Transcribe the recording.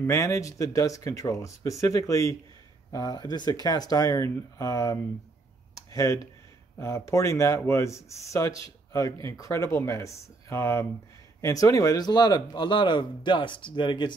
Manage the dust control. Specifically, this is a cast iron head. Porting that was such an incredible mess. And so anyway, there's a lot of dust that it gets